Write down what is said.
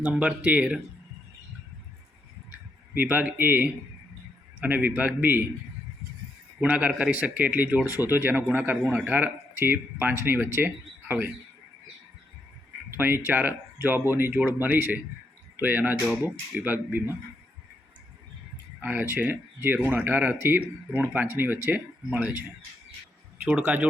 Number 13, વિભાગ એ અને વિભાગ બી ગુણાકાર કરી શકીએ એટલી જોડ શોધો જેનો ગુણાકાર ઋણ 18થી 5ની વચ્ચે આવે. તો અહીં ચાર જવાબોની જોડ મળી છે, તો એના જવાબો વિભાગ બીમાં આવ્યા છે, જે ઋણ 18થી ઋણ 5ની વચ્ચે મળે છે. જોડકા જોડ.